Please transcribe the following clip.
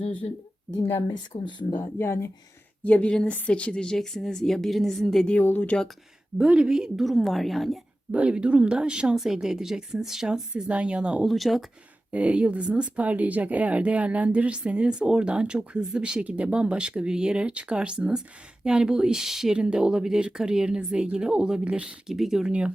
Sözünüzün dinlenmesi konusunda, yani ya biriniz seçileceksiniz ya birinizin dediği olacak. Böyle bir durum var yani. Böyle bir durumda şans elde edeceksiniz. Şans sizden yana olacak. Yıldızınız parlayacak. Eğer değerlendirirseniz oradan çok hızlı bir şekilde bambaşka bir yere çıkarsınız. Yani bu iş yerinde olabilir, kariyerinizle ilgili olabilir gibi görünüyor.